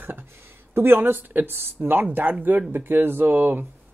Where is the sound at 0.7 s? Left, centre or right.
Right.